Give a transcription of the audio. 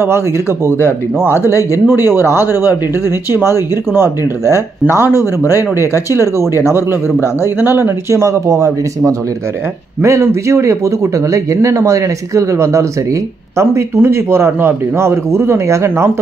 இருக்க போகுது அப்படின்னும், அதுல என்னுடைய ஒரு ஆதரவு அப்படின்றது நிச்சயமாக இருக்கணும் அப்படின்றத நானும் விரும்புறேன், என்னுடைய கட்சியில் இருக்கக்கூடிய நபர்களும் விரும்புறாங்க, இதனால நான் நிச்சயமாக போவேன் அப்படின்னு சீமான் சொல்லியிருக்காரு. மேலும் விஜயுடைய பொதுக்கூட்டங்களில் என்னென்ன மாதிரியான சிக்கல்கள் வந்தாலும் சரி தம்பி துணிஞ்சு போராடணும் அப்படின்னும் அவருக்கு உறுதுணையாக நாம்